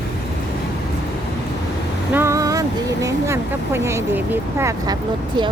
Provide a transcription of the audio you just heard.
นอนอยู่ในเฮือนกับพ่อใหญ่เดวิดพาขับรถเที่ยว